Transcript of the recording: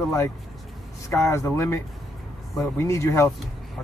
Like sky's the limit, but we need you healthy.